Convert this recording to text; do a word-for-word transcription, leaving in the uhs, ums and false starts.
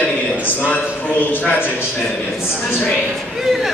Shenanigans, not cruel, tragic shenanigans. That's right.